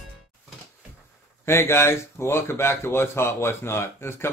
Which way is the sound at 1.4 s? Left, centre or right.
Left.